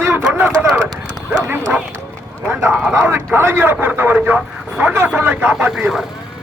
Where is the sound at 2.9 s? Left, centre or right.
Right.